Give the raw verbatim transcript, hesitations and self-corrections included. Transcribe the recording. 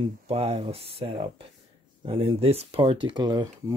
BIOS setup. And in this particular